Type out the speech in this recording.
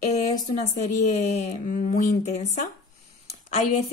Es una serie muy intensa. Hay veces